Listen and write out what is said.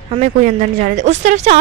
हमें कोई अंदर नहीं जाने दे। उस तरफ से।